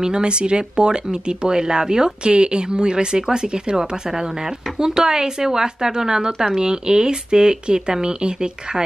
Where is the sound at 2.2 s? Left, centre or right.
Right.